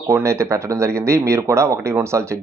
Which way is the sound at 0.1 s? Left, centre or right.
Right.